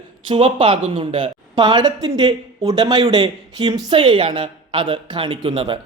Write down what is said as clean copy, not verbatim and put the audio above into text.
ചുവപ്പാകുന്നുണ്ട്. പാടത്തിന്റെ ഉടമയുടെ ഹിംസയെയാണ് അത് കാണിക്കുന്നത്.